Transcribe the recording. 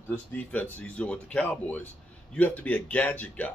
This defense he's doing with the Cowboys, you have to be a gadget guy.